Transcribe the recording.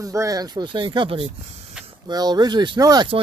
Brands for the same company. Well, originally Snorax only